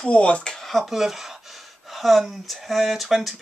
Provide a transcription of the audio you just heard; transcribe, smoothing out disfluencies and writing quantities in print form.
Oh, a couple of hundred, £20.